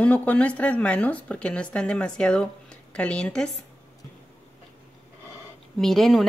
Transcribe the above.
Uno con nuestras manos porque no están demasiado calientes. Miren, una